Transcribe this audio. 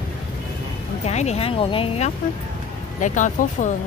Bên trái đi ha, ngồi ngay góc á, để coi phố phường.